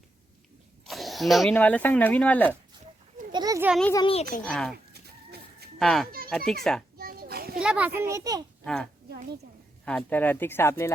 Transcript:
नवीनवालं सांग, नवीनवालं. त्याला Johnny Johnny येते. हां, अतिक्षा. तिला भाषण येते. हां. Johnny Johnny. हां, तर अतिक्षा आपल्याला.